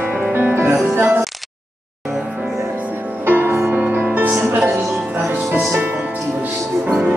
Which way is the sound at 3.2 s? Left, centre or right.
Right.